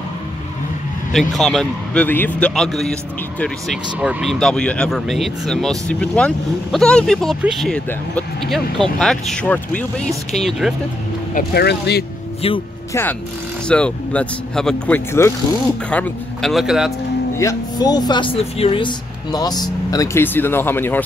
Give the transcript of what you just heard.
In common belief, the ugliest E36 or BMW ever made, the most stupid one. But a lot of people appreciate them. But again, compact, short wheelbase, can you drift it? Apparently you can. So let's have a quick look. Ooh, carbon, and look at that. Yeah, full Fast and the Furious NOS. And in case you don't know how many horsepower